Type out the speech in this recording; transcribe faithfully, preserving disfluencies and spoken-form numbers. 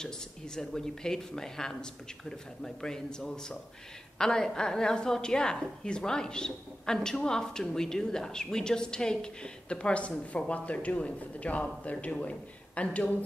He said, well, you paid for my hands, but you could have had my brains also. And I, and I thought, yeah, he's right. And too often we do that. We just take the person for what they're doing, for the job they're doing, and don't.